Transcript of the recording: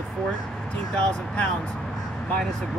14,000 pounds minus a